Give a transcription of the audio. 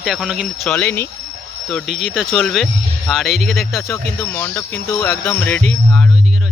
এখনও কিন্তু চলেনি, তো ডিজিতে চলবে। আর এইদিকে দেখতে পাচ্ছ কিন্তু মণ্ডপ কিন্তু একদম রেডি। আর ওইদিকে।